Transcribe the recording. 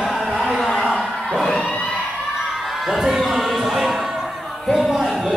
打呢個啊，好，黃正華女仔，方翻女。